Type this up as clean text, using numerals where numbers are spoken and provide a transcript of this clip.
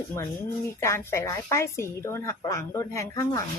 เหมือนมีการใส่ร้ายป้ายสีโดนหักหลังโดนแทงข้างหลัง